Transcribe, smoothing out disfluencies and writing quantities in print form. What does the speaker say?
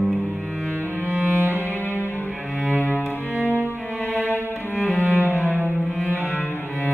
(no speech)